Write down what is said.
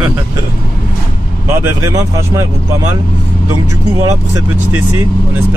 Non, ben vraiment, franchement, il roule pas mal. Donc du coup, voilà pour cette petit essai. On espère.